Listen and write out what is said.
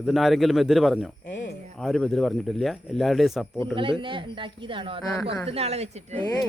ഇതിനാരെങ്കിലും എതിര് പറഞ്ഞോ? ആരും എതിര് പറഞ്ഞിട്ടില്ല. എല്ലാവരുടെയും സപ്പോർട്ടുണ്ട്. ഉണ്ടാക്കിയതാണോ അതോ പുറത്തുനിന്ന് ആളെ വെച്ചിട്ട്?